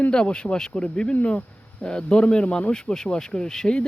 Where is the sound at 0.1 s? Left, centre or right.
Centre.